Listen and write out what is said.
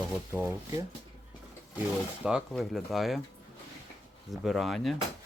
Заготовки. І ось так виглядає збирання.